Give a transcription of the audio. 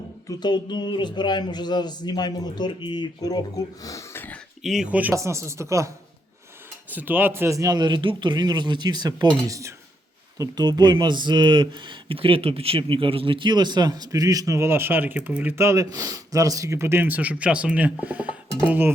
Тут одну розбираємо, вже зараз знімаємо мотор і коробку. І хоч у нас ось така ситуація, зняли редуктор, він розлетівся повністю. Тобто обойма з відкритого підшипника розлетілася, з первічного вала шарики повилітали. Зараз тільки подивимося, щоб часом не було.